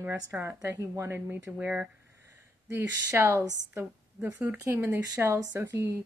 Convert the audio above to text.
Restaurant that he wanted me to wear these shells. The food came in these shells, so he